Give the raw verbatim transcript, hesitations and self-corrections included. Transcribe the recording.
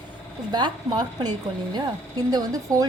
இப்போ back mark பண்ணியிருக்கோம் இல்லைங்களா, இந்த வந்து ஃபோல்ட்.